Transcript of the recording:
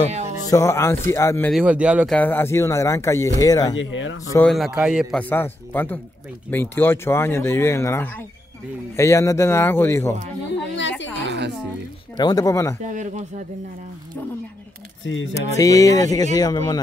Me dijo el diablo que ha sido una gran callejera. Callejera. Soy en la calle pasás. ¿Cuánto? 28 años de vivir en Naranjo. Ella no es de Naranjo, dijo. Ah, sí. Pregunte pues, mona. Te avergonzas de Naranjo. Yo no me avergonzo. Sí, sí, decí que sí, hombre, mona.